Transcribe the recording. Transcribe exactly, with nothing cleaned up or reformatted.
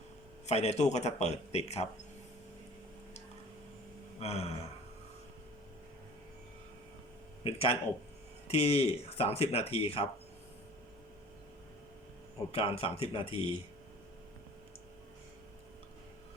ไฟในตู้ก็จะเปิดติดครับ อ่า เป็นการอบที่ สามสิบ นาทีครับ อบจาน สามสิบ นาที